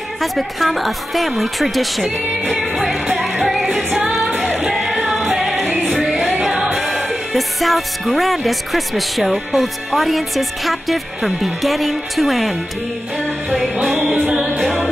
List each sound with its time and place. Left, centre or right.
0.2 s speech: centre
2.6 s music: centre
5.6 s music: right
5.9 s music: centre
7.1 s speech: centre